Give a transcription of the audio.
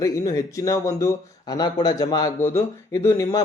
ಇನ್ನು ಹೆಚ್ಚಿನ ಒಂದು ಹಣ ಕೂಡ ಜಮಾ ಆಗ್ಬೋದು. ಇದು ನಿಮ್ಮ.